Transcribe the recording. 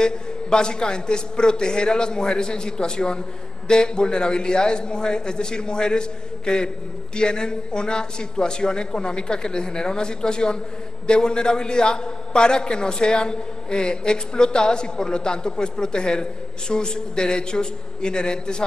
Básicamente es proteger a las mujeres en situación de vulnerabilidad, es decir, mujeres que tienen una situación económica que les genera una situación de vulnerabilidad para que no sean explotadas y por lo tanto pues proteger sus derechos inherentes.